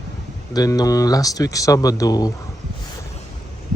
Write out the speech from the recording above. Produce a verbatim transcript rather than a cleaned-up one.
Then nung last week Sabado,